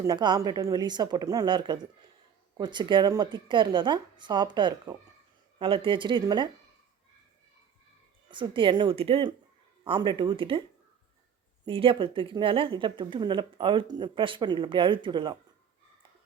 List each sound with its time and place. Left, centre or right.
0.0 s a woman's voice: centre
8.3 s a woman's voice: right
11.6 s a woman's voice: right